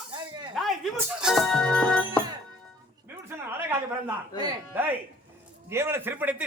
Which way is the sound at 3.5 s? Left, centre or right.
Centre.